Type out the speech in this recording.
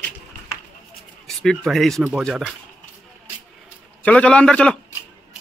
Speed तो है इसमें बहुत ज़्यादा। चलो चलो अंदर चलो।